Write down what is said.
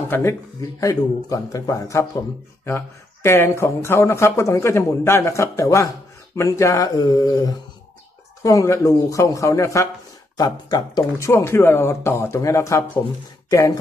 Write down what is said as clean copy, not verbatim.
กันนิดให้ดูก่อนกันกว่าครับผมนะแกนของเขานะครับก็ตรงนี้ก็จะหมุนได้นะครับ แต่ว่ามันจะ ช่วงรูของเขาเนี่ยครับกับตรงช่วงที่เราต่อตรงนี้นะครับ ผมแกน